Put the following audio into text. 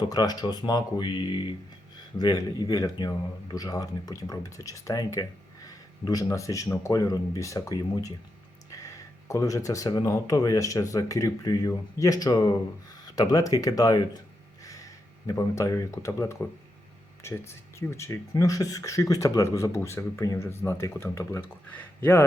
Кращого смаку і вигляд в нього дуже гарний, потім робиться чистеньке, дуже насиченого кольору, без всякої муті. Коли вже це все вино готове, я ще закріплюю. Є що таблетки кидають. Не пам'ятаю, яку таблетку. Чи цетил, чи. Ну, щось, якусь таблетку забувся, ви повинні вже знати, яку там таблетку. Я